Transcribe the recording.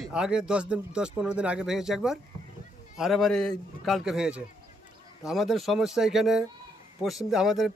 আগে 10 দিন, 10-15 দিন আগে ভেঙেছে একবার, আর এবারে কালকে ভেঙেছে। তো আমাদের সমস্যা এখানে পশ্চিম আমাদের।